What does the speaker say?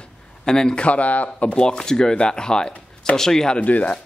and then cut out a block to go that height. So I'll show you how to do that.